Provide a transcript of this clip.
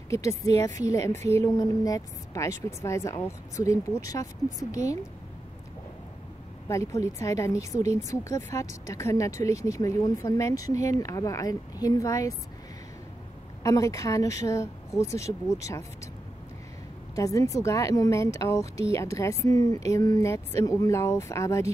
Gibt es sehr viele Empfehlungen im Netz, beispielsweise auch zu den Botschaften zu gehen, weil die Polizei da nicht so den Zugriff hat. Da können natürlich nicht Millionen von Menschen hin, aber ein Hinweis: amerikanische, russische Botschaft. Da sind sogar im Moment auch die Adressen im Netz im Umlauf, aber die